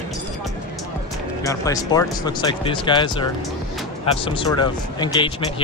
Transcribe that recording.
If you want to play sports, looks like these guys have some sort of engagement here.